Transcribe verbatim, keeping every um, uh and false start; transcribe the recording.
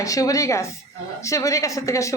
সুপারি গাছ, সুপারি গাছের থেকে।